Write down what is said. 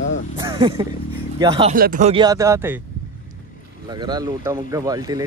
क्या हालत हो गई आते आते? लग रहा लोटा मग्गा बाल्टी ले।